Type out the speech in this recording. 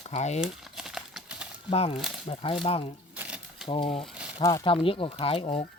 ขาย บ้างไม่ขายบ้าง ก็ถ้ามันเยอะก็ขายออก